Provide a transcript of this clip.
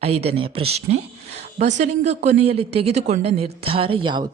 ಐದನೆಯ ಪ್ರಶ್ನೆ, ಬಸಲಿಂಗ ಕೊನೆಯಲ್ಲಿ ತೆಗೆದುಕೊಂಡ ನಿರ್ಧಾರ ಯಾವುದು?